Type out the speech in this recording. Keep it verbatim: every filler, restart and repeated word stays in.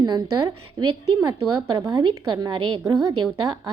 नंतर व्यक्तिमत्व प्रभावित करणारे ग्रहदेवता.